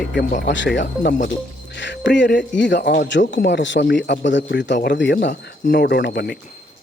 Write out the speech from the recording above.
ಎಂಬ ಆಶಯ ನಮ್ಮದು. ಪ್ರಿಯರೇ, ಈಗ ಆ ಜೋಕುಮಾರ ಸ್ವಾಮಿ ಹಬ್ಬದ ಕುರಿತ ವರದಿಯನ್ನು ನೋಡೋಣ ಬನ್ನಿ.